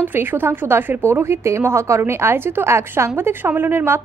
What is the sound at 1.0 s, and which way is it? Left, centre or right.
A woman's voice, right.